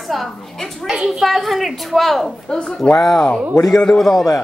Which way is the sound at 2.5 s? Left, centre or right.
Left.